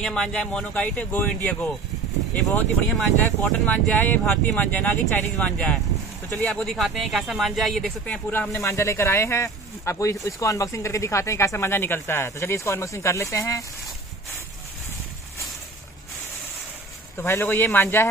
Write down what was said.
मांझा है monocyte go India गो, ये बहुत ही बढ़िया मांझा है, कॉटन मांझा है, ये भारतीय मांझा है, ना कि चाइनीज मांझा है। तो चलिए आपको दिखाते हैं कैसा मांझा है। ये देख सकते हैं पूरा हमने मांझा लेकर आए हैं, आपको इसको अनबॉक्सिंग करके दिखाते हैं कैसा मांझा निकलता है। तो चलिए इसको अनबॉक्सिंग कर लेते हैं। तो भाई लोगों ये मांझा है।